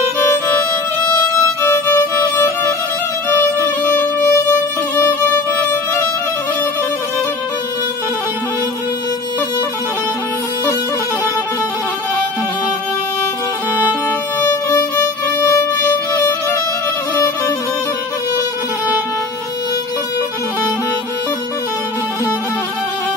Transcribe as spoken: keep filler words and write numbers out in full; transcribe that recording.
(no speech)